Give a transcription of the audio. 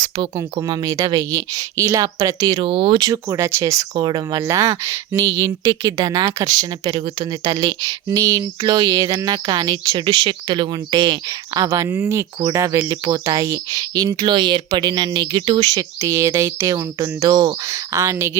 పసుపు కుంకుమ మీద వెయ్యి. ఇలా ప్రతిరోజు కూడా చేసుకోవడం వల్ల నీ ఇంటికి ధనాకర్షణ పెరుగుతుంది తల్లి. నీ ఇంట్లో ఏదన్నా కానీ చెడు శక్తులు ఉంటే అవన్నీ కూడా వెళ్ళిపోతాయి. ఇంట్లో ఏర్పడిన నెగిటివ్ శక్తి ఏదైతే ఉంటుందో ఆ నెగిటివ్.